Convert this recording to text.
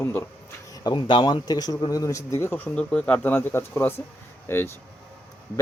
সুন্দর। এবং দামান থেকে শুরু করে কিন্তু নিচের দিকে খুব সুন্দর করে কারদানা যে কাজ করা আছে। এই।